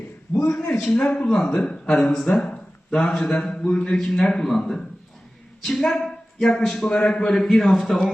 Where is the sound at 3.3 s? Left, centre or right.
Centre.